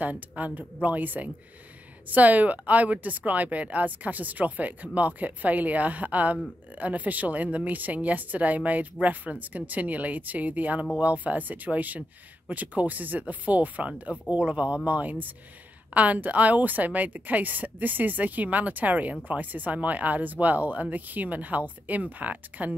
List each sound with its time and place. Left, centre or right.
0.0 s speech: right